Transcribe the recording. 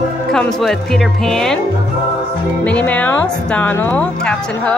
Comes with Peter Pan, Minnie Mouse, Donald, Captain Hook.